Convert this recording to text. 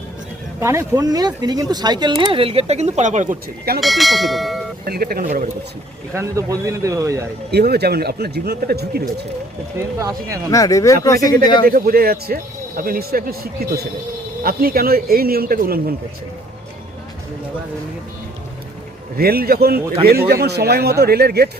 কানে ফোন নিয়ে তিনি কিন্তু সাইকেল নিয়ে রেলগেটটা কিন্তু পারাপার করছেন। কেন করছেন প্রশ্ন করবো, রেলগেটটা কেন পারাপার করছেন? এখানে তো প্রতিদিনই তো এভাবে যায়। এইভাবে যাবেন, আপনার জীবনের তো একটা ঝুঁকি রয়েছে। ট্রেন তো আসেনি এখন। না, রেলের ক্রসিং আপনাকে যেটাকে দেখে বোঝা যাচ্ছে আপনি নিশ্চয়ই একজন শিক্ষিত ছেলে, আপনি কেন এই নিয়মটাকে উল্লঙ্ঘন করছেন? রেল যখন সময় মতো রেলের গেট।